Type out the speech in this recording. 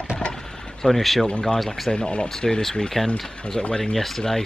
It's only a short one, guys. Like I say, not a lot to do this weekend. I was at a wedding yesterday,